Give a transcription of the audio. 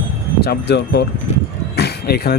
চাপ দেওয়ার পর এখানে।